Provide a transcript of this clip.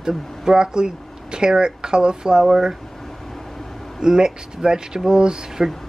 The broccoli, carrot, cauliflower, mixed vegetables for